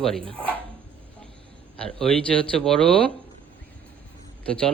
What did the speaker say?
পারি না। আর ওই যে হচ্ছে বড়, তো চল।